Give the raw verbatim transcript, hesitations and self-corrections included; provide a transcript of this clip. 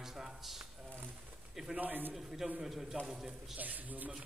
That um, if we're not in, if we don't go into a double dip recession, we'll most